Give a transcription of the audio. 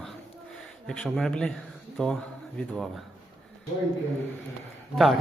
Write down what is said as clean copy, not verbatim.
Якщо меблі, то від Вови. Так.